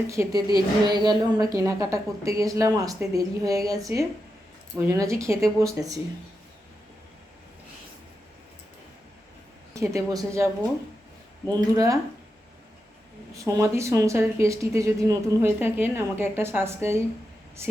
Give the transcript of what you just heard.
খেতে দেরি হয়ে গেল, আমরা কেনাকাটা করতে গেছিলাম, আসতে দেরি হয়ে গেছে, ওই জন্য যে খেতে বসেছি, খেতে বসে যাব। বন্ধুরা, সমাধি সংসারের পেজটিতে যদি নতুন হয়ে থাকেন আমাকে একটা সাবস্ক্রাইব।